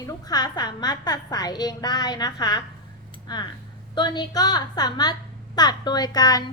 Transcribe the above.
ลูกค้าสามารถตัดสายเองได้นะคะ ตัวนี้ก็สามารถตัดโดยการ